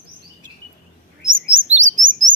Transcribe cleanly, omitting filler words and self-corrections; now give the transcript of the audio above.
(no speech)